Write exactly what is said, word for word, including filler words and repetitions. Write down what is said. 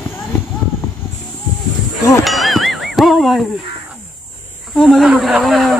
ओ ओ भाई, ओ मजा लुट गया।